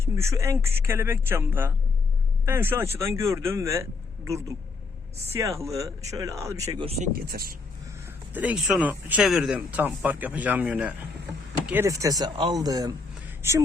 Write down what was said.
Şimdi şu en küçük kelebek camda ben şu açıdan gördüm ve durdum. Siyahlığı şöyle az bir şey görsek yeter. Direksiyonu çevirdim tam park yapacağım yöne. Geri vitese aldım. Şimdi